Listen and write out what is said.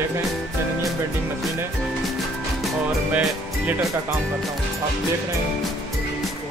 देख रहे हैं aluminium welding machine है और मैं लेटर का काम करता हूँ। आप देख रहे हैं।